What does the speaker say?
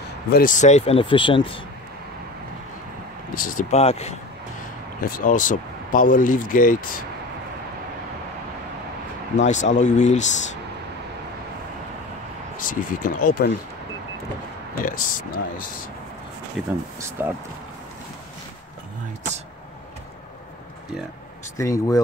Very safe and efficient. This is the back. There's also power lift gate. Nice alloy wheels. See if you can open. Yes, nice. You can start the lights. Yeah, steering wheel.